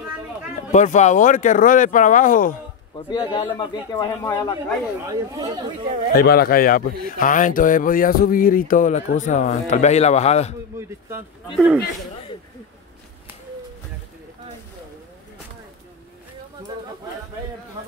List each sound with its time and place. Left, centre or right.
0.7 s a man's voice: left
3.1 s a man's voice: centre
5.0 s speech: centre
6.1 s a man's voice: left
10.8 s a man's voice: centre